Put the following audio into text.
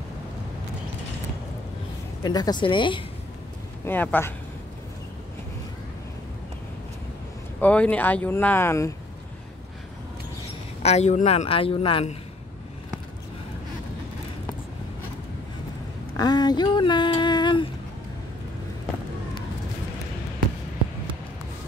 Pindah ke sini. Ini apa? Oh, ini ayunan. Ayunan, ayunan. Ayunan.